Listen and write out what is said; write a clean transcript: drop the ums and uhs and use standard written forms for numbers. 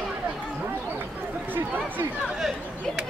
Trči, trči!